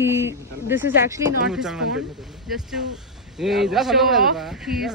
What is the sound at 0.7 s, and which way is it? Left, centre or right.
A man's voice, centre.